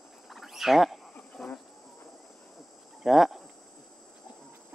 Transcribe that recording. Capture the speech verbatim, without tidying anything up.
Đó. Đó.